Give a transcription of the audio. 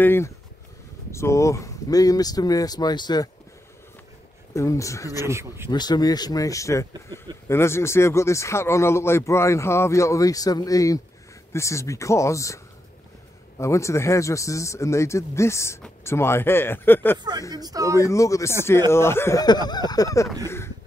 So me and Mr. Macemeister and Mr. Macemeister, and as you can see, I've got this hat on. I look like Brian Harvey out of E17. This is because I went to the hairdressers and they did this to my hair. Frankenstein. I mean, look at the state of that.